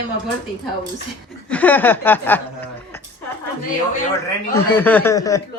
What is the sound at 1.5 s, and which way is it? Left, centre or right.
Speech, centre.